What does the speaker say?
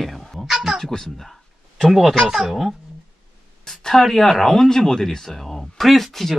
찍고 있습니다. 정보가 들어왔어요. 스타리아 라운지 모델이 있어요. 프레스티지가.